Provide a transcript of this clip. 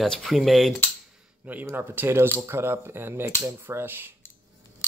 That's pre-made. You know, even our potatoes we'll cut up and make them fresh.